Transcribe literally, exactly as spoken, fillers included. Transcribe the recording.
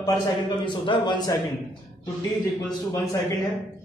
पर सेकंड का मीन्स होता है वन सेकंड, तो t is equals to one second है।